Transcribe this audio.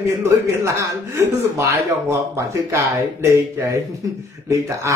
មានលុយមានឡានសប្បាយចង់ងាប់បាច់ធ្វើកាយដេកចែងដេកតែ។